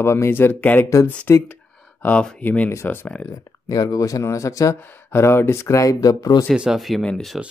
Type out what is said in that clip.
अब major characteristic of human resource management, यो अर्को question हुनसक्छ। र describe the process of human resource।